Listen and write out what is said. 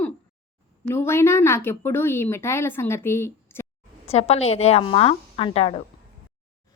నువ్వైనా నాకెప్పుడూ ఈ మిఠాయిల సంగతి చెప్పలేదే అమ్మా అంటాడు.